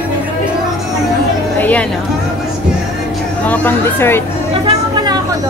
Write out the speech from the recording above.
Ayan, oh. Mga pang dessert. Kasama pala ako doon.